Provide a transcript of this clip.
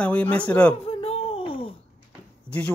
Why you mess it up? I don't even know. Did you